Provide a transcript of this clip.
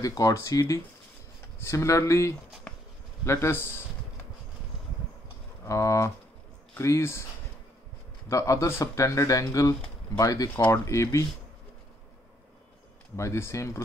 The chord CD. Similarly, let us crease the other subtended angle by the chord AB by the same.